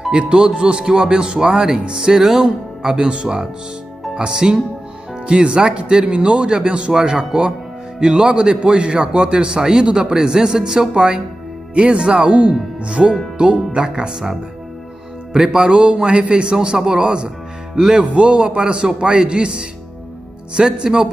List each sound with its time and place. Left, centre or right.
0.1 s speech: right
4.3 s speech: right
6.9 s speech: right
12.3 s speech: right
15.4 s speech: right
15.7 s speech: right
16.7 s speech: right
18.0 s speech: right